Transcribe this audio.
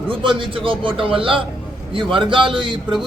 రూపొందించుకోకపోవటం వల్ల ఈ వర్గాలు ఈ ప్రభుత్వం.